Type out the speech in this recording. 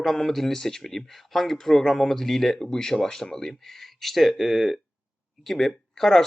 Programlama dilini seçmeliyim? Hangi programlama diliyle bu işe başlamalıyım? İşte gibi karar.